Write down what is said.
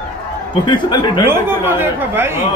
Police वाले लोगों को देखो भाई।